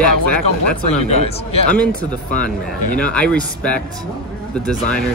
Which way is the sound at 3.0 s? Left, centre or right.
Centre.